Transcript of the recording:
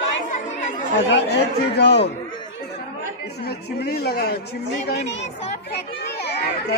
अच्छा, एक चीज और, इसमें चिमनी लगा है, चिमनी का सर फैक्ट्री है।